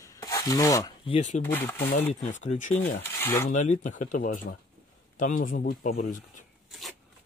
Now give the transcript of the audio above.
Но если будут монолитные включения, для монолитных это важно. Там нужно будет побрызгать.